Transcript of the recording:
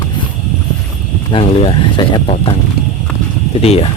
นั่งเรือใช้แอปเป่าตัง จะดีอ่ะ